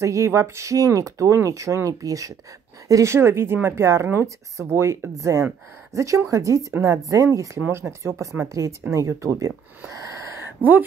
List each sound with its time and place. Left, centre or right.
0.0 s a woman's voice: right